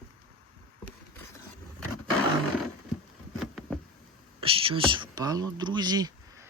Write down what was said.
Щось впало, друзі.